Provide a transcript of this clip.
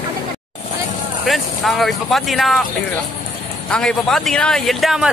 Friends, நாங்கள் இப்போ பார்த்தீங்கன்னா எல்டாம.